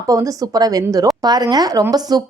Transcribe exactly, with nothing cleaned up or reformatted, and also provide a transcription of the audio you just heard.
அப்போ வந்து சூப்பராக வெந்துடும். பாருங்க, ரொம்ப சூப்பர்.